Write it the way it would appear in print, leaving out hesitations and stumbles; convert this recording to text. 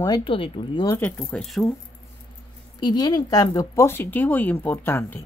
Muertos, de tu Dios, de tu Jesús. Y vienen cambios positivos y importantes.